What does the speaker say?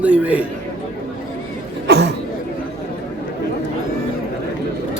ಇವೆ.